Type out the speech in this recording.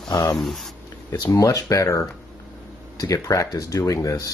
It's much better to get practice doing this.